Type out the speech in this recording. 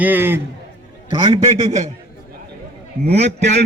ಈ ಕಾನ್ಪೇಟದ 32.